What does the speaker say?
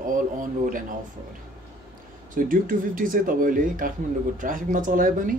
All on road and off road. So Duke 250 चाहिँ तपाईँले काठमाडौँको ट्राफिकमा चलाए पनि।